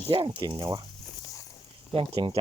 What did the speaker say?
แย่งเก่งจังวะ แย่งเก่งจัง